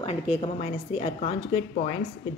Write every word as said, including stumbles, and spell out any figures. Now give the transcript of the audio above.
And k comma minus three are conjugate points with.